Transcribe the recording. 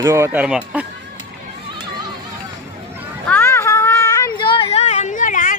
જો અત્યારમાં. હા હા હા, આમ જો જો, એમ જો.